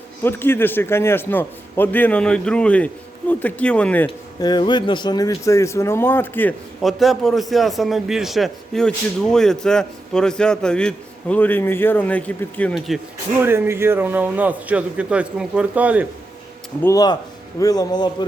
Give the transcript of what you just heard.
Подкидиші, звісно, один, воно й другий. Ну, такі вони. Видно, що не від цієї свиноматки. Оте порося саме більше. І оці двоє — це поросята від Глорії Мігеровни, які підкинуті. Глорія Мігеровна у нас зараз у китайському кварталі була, виламала.